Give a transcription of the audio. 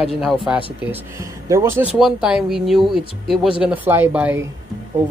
Imagine how fast it is. There was this one time we knew it was gonna fly by over.